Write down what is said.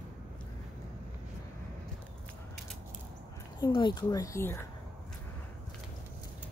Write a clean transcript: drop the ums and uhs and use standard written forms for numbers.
I think like right here.